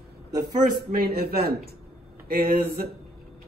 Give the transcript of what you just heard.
The first main event is